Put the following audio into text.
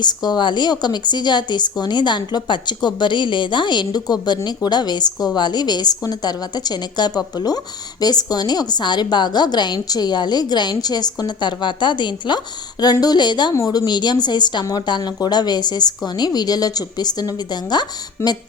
తీసుకోవాలి. ఒక mixie jar తీసుకొని దాంట్లో పచ్చి కొబ్బరి లేదా ఎండు కొబ్బరిని కూడా వేసుకోవాలి. వేసుకున్న తర్వాత శనక్కాయ పప్పులు వేసుకొని ఒకసారి బాగా గ్రైండ్ చేయాలి. గ్రైండ్ చేసుకున్న తర్వాత దీంట్లో 2 లేదా 3 మీడియం సైజ్ టమోటాలను కూడా వేసేసుకొని వీడియోలో చూపిస్తున్న విధంగా.